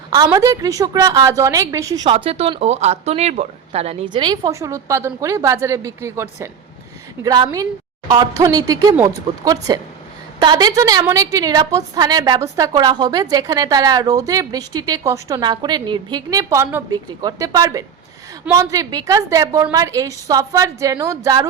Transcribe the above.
আমাদের কৃষকরা আজ অনেক বেশি সচেতন ও আত্মনির্ভর। তারা নিজেরাই ফসল উৎপাদন করে বাজারে বিক্রি করছেন, গ্রামীণ অর্থনীতিকে মজবুত করছেন। তাদের জন্য এমন একটি নিরাপদ স্থানের ব্যবস্থা করা হবে, যেখানে তারা রোদে বৃষ্টিতে কষ্ট না করে নির্বিঘ্নে পণ্য বিক্রি করতে পারবেন। মন্ত্রী বিকাশ দেববর্মার এই সফর যেন জারু।